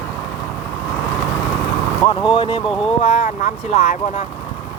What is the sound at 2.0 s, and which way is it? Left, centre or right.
Speech, centre.